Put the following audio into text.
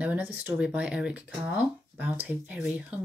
Now another story by Eric Carle about a very hungry.